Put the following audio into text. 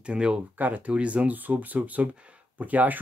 Entendeu? Cara, teorizando sobre, porque acho.